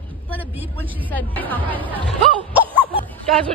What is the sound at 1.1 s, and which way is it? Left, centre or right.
Speech, centre.